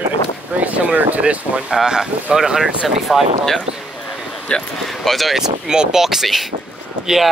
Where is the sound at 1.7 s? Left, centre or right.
Centre.